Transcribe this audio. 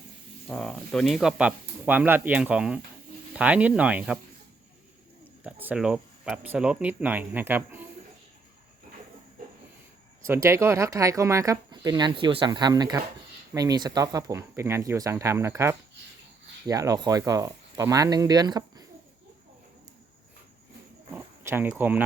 ก็ตัวนี้ก็ปรับความลาดเอียงของ ท้ายนิดหน่อยครับ ตัด slope ปรับ slope นิดหน่อยนะครับ สนใจก็ทักทายเข้ามาครับ เป็นงานคิวสั่งทำนะครับ ไม่มีสต็อกครับผม เป็นงานคิวสั่งทำนะครับ ระยะรอคอยก็ประมาณ1 เดือนครับ ช่างนิคมนะ